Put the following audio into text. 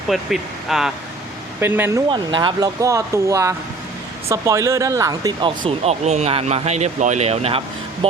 เปิดปิด เป็น manual นะครับ แล้วก็ตัวสปอยเลอร์ด้านหลังติดออกศูนย์ออกโรงงานมาให้เรียบร้อยแล้วนะครับ